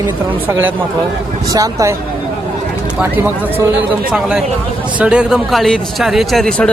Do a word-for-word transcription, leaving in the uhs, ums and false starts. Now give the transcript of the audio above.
मित्रांनो, सगळ्यात महत्वाचं शांत आहे. पाठीमागचा चोळ एकदम चांगला आहे. सड एकदम काळी, चारी चारी सड.